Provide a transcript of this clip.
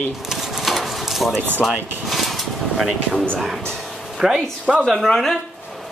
What it's like when it comes out. Great, well done, Rona.